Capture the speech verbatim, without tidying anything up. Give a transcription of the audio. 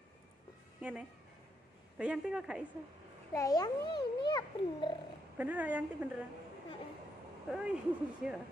Ngene. Lah, Yang kok gak iso? Lah, yang ini ya bener. Bener, Yang bener. Heeh. Oh iya.